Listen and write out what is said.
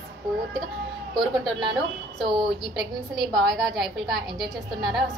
పూర్తిగా కోరుకుంటున్నాను. సో ఈ ప్రెగ్నెన్సీని బాగా జాయ్ఫుల్గా ఎంజాయ్ చేస్తున్నారా?